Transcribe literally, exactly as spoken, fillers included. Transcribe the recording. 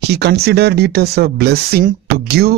He considered it as a blessing to give.